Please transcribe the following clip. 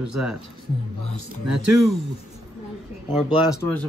There's that. Now two more Blastoise.